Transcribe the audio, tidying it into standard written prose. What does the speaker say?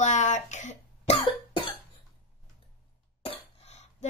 Black.